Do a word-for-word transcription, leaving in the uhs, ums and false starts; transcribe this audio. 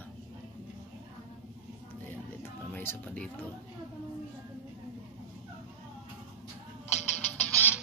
Ayan, dito pa, may isa pa dito.